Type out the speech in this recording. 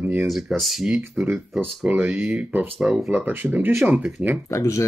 języka C, który to z kolei powstał w latach 70., nie? Także